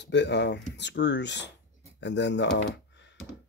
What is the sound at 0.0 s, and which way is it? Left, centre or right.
Speech, left.